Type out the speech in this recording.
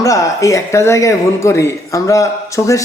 আমরা এই একটা জায়গায় ভুল করি, আমরা চোখের।